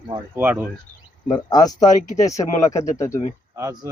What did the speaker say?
वाढ होईल. बरं, आज तारीख किती आहे सर मुलाखत देताय तुम्ही? आज.